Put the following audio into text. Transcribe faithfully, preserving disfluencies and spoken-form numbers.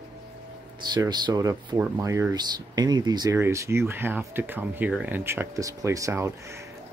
Sarasota, Fort Myers, any of these areas, you have to come here and check this place out.